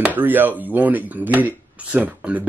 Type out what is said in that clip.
3 out. You want it, you can get it. Simple. I'm the